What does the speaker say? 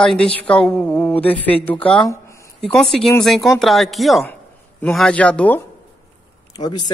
Identificar o defeito do carro e conseguimos encontrar aqui, ó, no radiador. Observe.